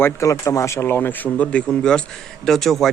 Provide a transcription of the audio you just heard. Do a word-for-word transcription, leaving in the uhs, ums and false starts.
White কালারটা মাশাআল্লাহ অনেক সুন্দর। দেখুন ভিউয়ার্স, এটা হচ্ছে হোয়াইট।